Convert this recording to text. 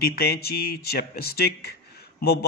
कैंची, ChapStick, mobile.